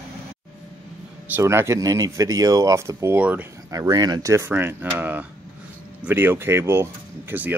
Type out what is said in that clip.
So we're not getting any video off the board. I ran a different video cable because the